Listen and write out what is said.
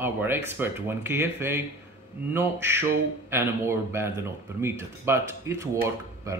Our expert 1KFA no show any more band not permitted, but it worked.